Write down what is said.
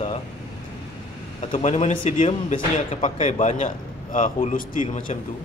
Atau mana-mana stadium biasanya akan pakai banyak hollow steel macam tu.